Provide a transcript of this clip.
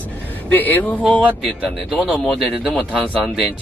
で、F4 はって言ったらね、どのモデルでも単三電池。